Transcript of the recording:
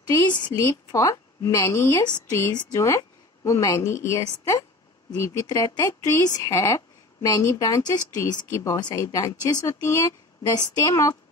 Trees live for many years. Trees जो है वो मैनी ईयर्स तक जीवित रहते हैं। Trees have many branches. Trees की बहुत सारी ब्रांचेस होती हैं। The stem of